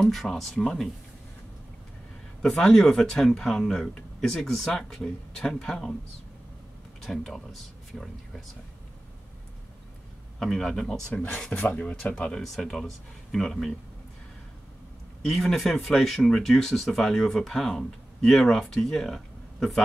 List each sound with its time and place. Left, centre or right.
0.0 s speech: centre
2.4 s speech: centre
7.0 s speech: centre
10.4 s speech: centre
12.3 s speech: centre
15.2 s speech: centre